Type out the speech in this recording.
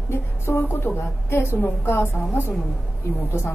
で、そういうことがあって、そのお母さんはその妹さん。